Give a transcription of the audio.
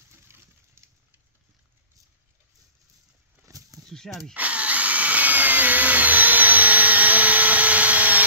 Not too shabby.